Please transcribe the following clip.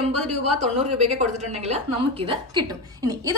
80 രൂപ 90 രൂപയൊക്കെ കൊടുത്തിട്ടുണ്ടെങ്കിൽ നമുക്കിത് കിട്ടും. ഇനി ഇത്